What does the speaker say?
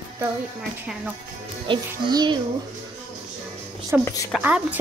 Delete my channel if you subscribe to.